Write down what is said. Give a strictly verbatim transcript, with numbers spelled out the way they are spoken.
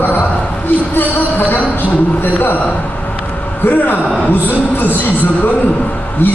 이때가 가장 좋은 때다. 그러나 무슨 뜻이 있었건.